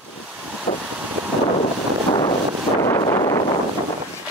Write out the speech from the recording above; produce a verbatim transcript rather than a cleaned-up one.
(no speech)